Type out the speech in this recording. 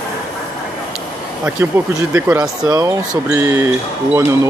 Aqui um pouco de decoração sobre o Ano Novo.